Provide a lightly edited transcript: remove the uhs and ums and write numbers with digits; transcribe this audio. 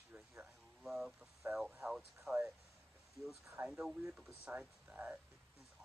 Right here, I love the felt, how it's cut. It feels kind of weird, but besides that, it is.